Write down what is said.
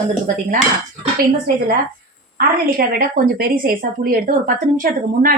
வந்திருக்கு பார்த்தீங்களா? இப்போ இந்த ஸ்டேஜில் அரை நெல்லிக்காய் விட கொஞ்சம் பெரிய சைஸாக புளி எடுத்து ஒரு 10 நிமிஷத்துக்கு முன்னாடி.